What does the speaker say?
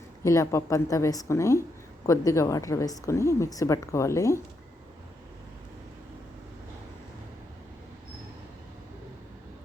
ఇలా పప్పు అంతా వేసుకుని కొద్దిగా వాటర్ వేసుకుని మిక్సీ పట్టుకోవాలి.